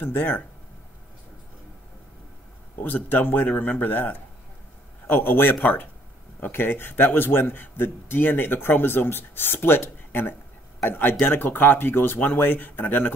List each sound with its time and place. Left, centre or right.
0.0 s speech: left
2.8 s a man's voice: left